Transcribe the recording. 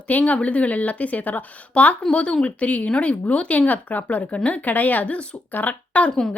தேங்காய் விழுதுகள் எல்லாத்தையும் சேர்த்துடலாம். பார்க்கும்போது உங்களுக்கு தெரியும், என்னடா இவ்வளோ தேங்காய் இருக்கிறாப்புல இருக்குன்னு. கிடையாது. கரெக்டாக இருக்குங்க.